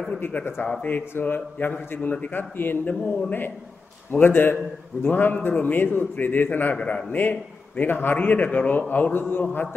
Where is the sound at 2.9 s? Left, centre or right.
Centre.